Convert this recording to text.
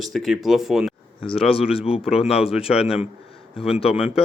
Ось такий плафон. Зразу різьбу прогнав звичайним гвинтом М5.